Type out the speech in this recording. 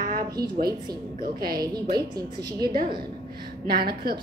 He's waiting, okay? He waiting till she get done. Nine of Cups.